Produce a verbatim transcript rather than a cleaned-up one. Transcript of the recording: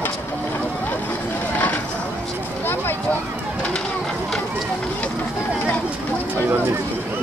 Они там вместе.